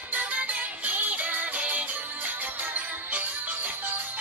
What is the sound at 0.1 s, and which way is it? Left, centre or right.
Music, right.